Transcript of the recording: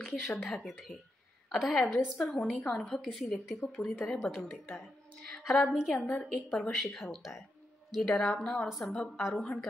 की श्रद्धा के थे। अतः एवरेस्ट पर होने का अनुभव किसी व्यक्ति को पूरी तरह बदल देता है। हर आदमी के अंदर एक पर्वत शिखर होता है। ये डरावना और असंभव आरोहण।